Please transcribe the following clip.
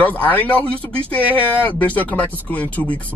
Girls, I know who used to bleach their hair. Bitch, they'll come back to school in 2 weeks.